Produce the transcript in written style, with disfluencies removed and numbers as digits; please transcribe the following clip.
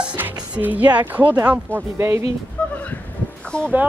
Sexy. Yeah, cool down for me, baby. Cool down.